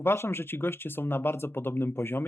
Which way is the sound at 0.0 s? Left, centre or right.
Left.